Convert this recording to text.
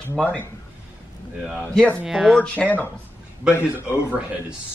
Money. Yeah. He has 4 channels. But his overhead is